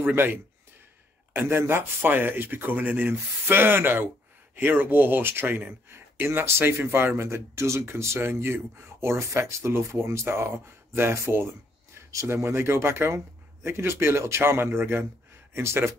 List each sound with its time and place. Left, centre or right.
0.0 s speech: right